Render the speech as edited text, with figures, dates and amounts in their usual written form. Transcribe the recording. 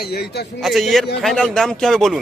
আচ্ছা, এর ফাইনাল দাম কি হবে বলুন?